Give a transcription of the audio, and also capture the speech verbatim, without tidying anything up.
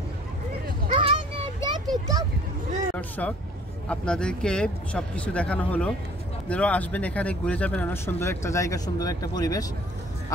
দর্শক, আপনাদেরকে সবকিছু দেখানো হলো, আপনারাও আসবেন এখানে, ঘুরে যাবেন। অনেক সুন্দর একটা জায়গা, সুন্দর একটা পরিবেশ।